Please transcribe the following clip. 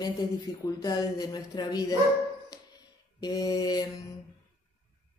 Dificultades de nuestra vida.